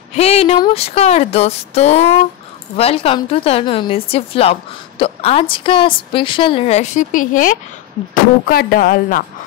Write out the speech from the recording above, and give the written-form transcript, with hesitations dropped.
हे नमस्कार दोस्तों, welcome to Tanu MSG vlog. तो आज का स्पेशल रेसिपी है धोखा डालना।